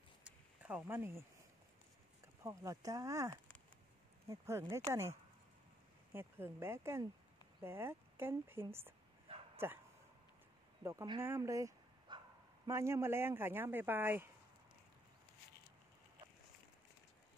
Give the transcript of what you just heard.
เข้ามานี่ก็พ้อแล้วจ้า เห็ดเผิ้งเด้อจ้านี่ เห็ดเผิ้งแบกแกนพิงส์จ้ะ ดอกงามๆ เลย มายามมื้อแลงค่ะ ยามบ่ายๆ